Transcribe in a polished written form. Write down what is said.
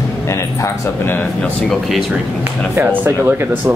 And it packs up in a single case where you can kind of fold. Yeah, let's take a look at this little